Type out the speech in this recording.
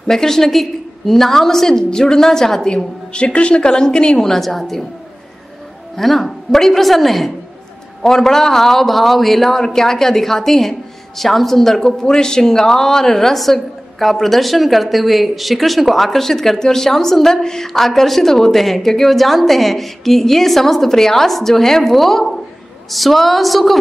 मैं कृष्ण की नाम से जुड़ना चाहती हूँ, श्री कृष्ण कलंकिनी होना चाहती हूँ, है ना। बड़ी प्रसन्न है और बड़ा हाव भाव हेला और क्या क्या दिखाती हैं। श्याम सुंदर को पूरे श्रृंगार रस का प्रदर्शन करते हुए श्री कृष्ण को आकर्षित करती हैं और श्याम सुंदर आकर्षित होते हैं, क्योंकि वो जानते हैं कि ये समस्त प्रयास जो है वो स्वसुख।